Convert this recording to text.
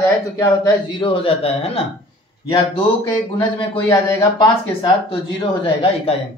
जाए तो क्या होता है, 0 हो जाता है, है ना। या 2 के गुणज में कोई आ जाएगा 5 के साथ तो 0 हो जाएगा इकाई अंक।